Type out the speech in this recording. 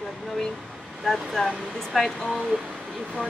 Knowing that despite all the effort.